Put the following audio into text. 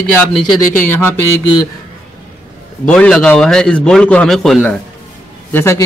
कि आप नीचे देखें, यहाँ पे एक बोल्ट लगा हुआ है, इस बोल्ट को हमें खोलना है। जैसा कि।